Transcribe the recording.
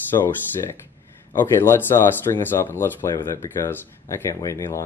So sick. Okay, let's string this up and let's play with it because I can't wait any longer.